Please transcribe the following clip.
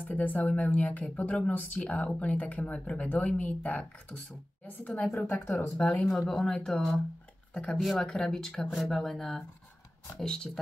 Teda zaujímajú nejaké podrobnosti a úplne také moje prvé dojmy, tak tu sú. Ja si to najprv takto rozbalím, lebo ono je to taká biela krabička prebalená ešte.